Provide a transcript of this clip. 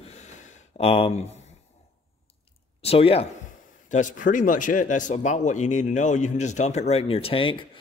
So yeah, that's pretty much it. That's about what you need to know. You can just dump it right in your tank.